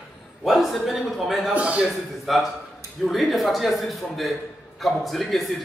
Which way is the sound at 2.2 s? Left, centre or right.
Centre.